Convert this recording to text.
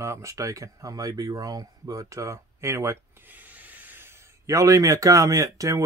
Not mistaken. I may be wrong, but anyway, y'all leave me a comment. Tell me.